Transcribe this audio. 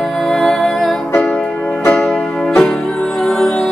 You.